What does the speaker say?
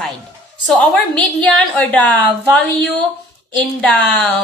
So our median or the value in the